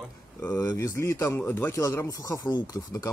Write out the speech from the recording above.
Везли там 2 килограмма сухофруктов на